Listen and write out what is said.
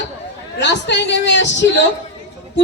রাস্তায় নেমে আসছিল।